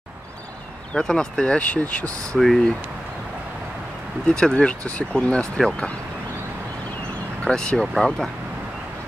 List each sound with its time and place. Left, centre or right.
0.9 s speech: centre
2.3 s speech: centre
4.3 s speech: centre
7.4 s speech: centre